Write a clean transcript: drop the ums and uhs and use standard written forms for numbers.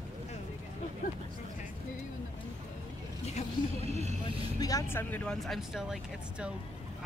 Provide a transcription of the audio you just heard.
Oh, okay. Maybe when the wind blows. Yeah, when the wind is blowing. We got some good ones. I'm still like, it's still.